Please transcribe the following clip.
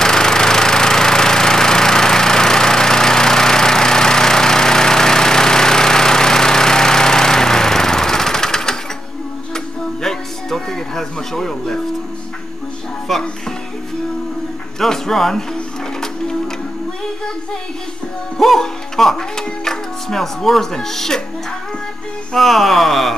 Yikes, don't think it has much oil left. Fuck. It does run. Whew, fuck. It smells worse than shit. Ah.